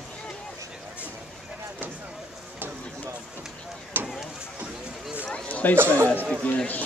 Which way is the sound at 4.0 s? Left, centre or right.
Right.